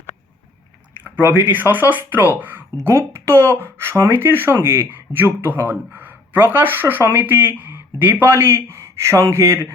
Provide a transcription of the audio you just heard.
প্রভৃতি সশস্ত্র গুপ্ত সমিতির সঙ্গে যুক্ত হন। প্রকাশ্য সমিতি দীপালি সংঘের।